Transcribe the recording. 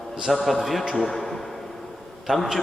Zapadł wieczór. Tam, gdzie